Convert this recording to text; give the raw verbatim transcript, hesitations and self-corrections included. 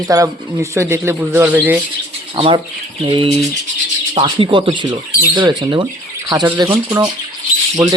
তারা নিশ্চয়ই দেখলে বুঝতে পারবে যে আমার এই পাখি কত ছিল, বুঝতে পেরেছেন? দেখুন খাঁচাতে দেখুন কোনো বলতে।